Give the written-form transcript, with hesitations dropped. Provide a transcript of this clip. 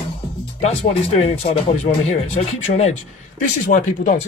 That's what it's doing inside our bodies when we hear it. So it keeps you on edge. This is why people dance.